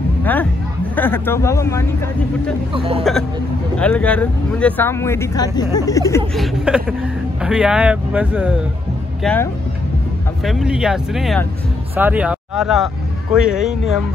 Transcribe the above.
हैं तो बाबा मानी खाधी पुट हल घर मुझे सामूं एडी खाधी। अभी आए बस क्या है हम फैमिली के आसरे यार, सारी सारा कोई है ही नहीं हम।